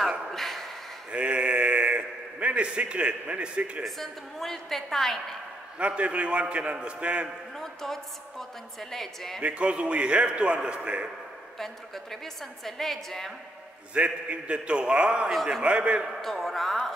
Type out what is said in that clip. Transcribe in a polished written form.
Many secret, many secret. Sunt multe taine. Not everyone can understand Nu toți pot înțelege, because we have to understand pentru că trebuie să înțelegem that in the Torah, in the Bible, Torah,